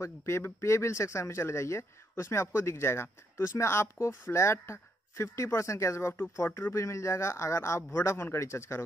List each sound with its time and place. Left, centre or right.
0.0 s speech: left